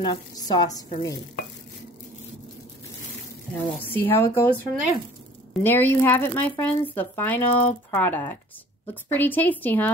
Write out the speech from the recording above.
Enough sauce for me. And we'll see how it goes from there. And there you have it, my friends, the final product. Looks pretty tasty, huh?